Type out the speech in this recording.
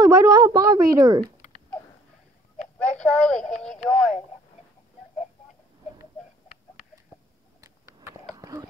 Why do I have moderator? Red Charlie, can you join?